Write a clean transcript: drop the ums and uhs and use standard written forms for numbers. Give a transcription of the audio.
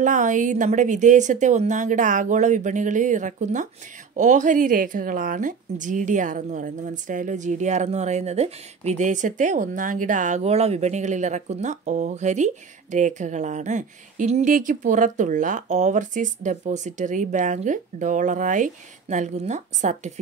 ഈ നമ്മുടെ വിദേശത്തെ ഒന്നാംകിട ആഗോള വിപണികളിൽ ഇറക്കുന്ന ഓഹരി രേഖകളാണ് GDR എന്ന് പറയുന്നത്. മനസ്സിലായല്ലോ? GDR എന്ന് പറയുന്നത് വിദേശത്തെ ഒന്നാംകിട ആഗോള വിപണികളിൽ ഇറക്കുന്ന ഓഹരി രേഖകളാണ്. ഇന്ത്യക്ക് പുറത്തുള്ള overseas depository bank ഡോളറായി നൽകുന്ന സർട്ടിഫിക്കറ്റ്.